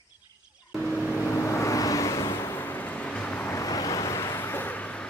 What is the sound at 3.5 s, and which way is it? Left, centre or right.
Vehicle, left.